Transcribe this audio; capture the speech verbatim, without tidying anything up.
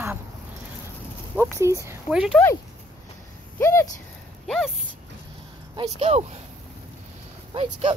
Whoopsies. Where's your toy? Get it. Yes. Let's go. Let's go.